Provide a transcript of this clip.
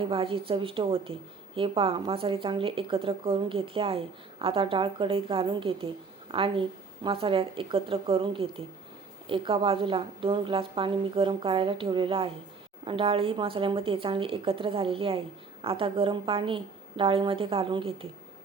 भाजी चविष्ट होते. हे पहा, मसाले चांगले एकत्र करून घेतले आहे. आता डाळ कढईत घालून घेते आणि मसाल्यात एकत्र करून घेते. एका बाजूला 2 ग्लास पाणी मी गरम करायला ठेवलेलं आहे. डाळही मसाल्यामध्ये चांगली एकत्र झालेली आहे. आता गरम पाणी डाळीमध्ये घालून घेते.